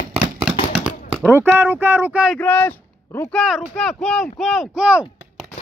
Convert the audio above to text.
Рука, рука, рука, играешь! Рука, рука, ком, ком, ком!